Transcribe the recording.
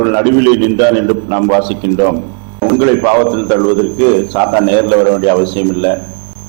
நடுவிலே நின்றான் என்று நாம் வாசிக்கின்றோம். உங்களை பாவத்தில் தள்ளுவதற்கு சாத்தான் நேரில் வர வேண்டிய அவசியம் இல்லை.